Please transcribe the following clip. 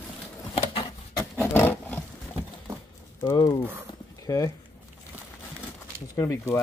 Oh, okay. It's gonna be glass.